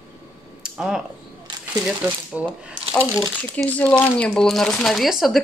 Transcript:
А филе тоже было. Огурчики взяла, не было на разновес.